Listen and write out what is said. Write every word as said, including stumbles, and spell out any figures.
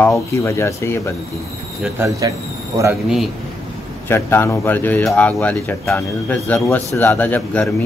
की वजह से ये बनती हैं। जो थलचट और अग्नि चट्टानों पर, जो आग वाली चट्टान है, उन पर ज़रूरत से ज़्यादा जब गर्मी।